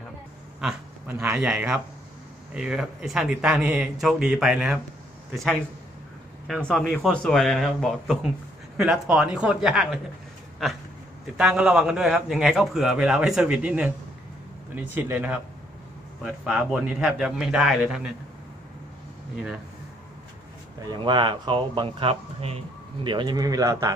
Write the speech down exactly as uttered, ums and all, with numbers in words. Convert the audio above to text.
อ่ะปัญหาใหญ่ครับ ไอ้ไอ้ช่างติดตั้งนี่โชคดีไปนะครับ แต่ช่าง ช่างซ่อมนี่โคตรซวยเลยนะครับ บอกตรง เวลาถอดนี่โคตรยากเลย อ่ะติดตั้งก็ระวังกันด้วยครับ ยังไงก็เผื่อเวลาไว้ service นิดนึง ตัวนี้ฉีดเลยนะครับ เปิดฝาบนนี่แทบจะไม่ได้เลยท่านเนี่ย นี่นะ แต่ยังว่าเขาบังคับให้เดี๋ยวยังไม่มีเวลาตาก